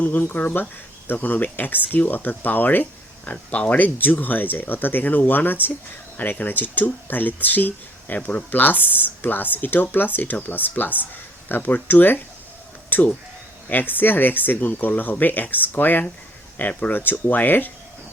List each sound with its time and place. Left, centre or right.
0.0 s speech: left
3.2 s speech: left